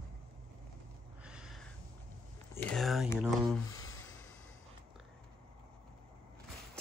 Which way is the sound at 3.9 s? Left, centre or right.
Left.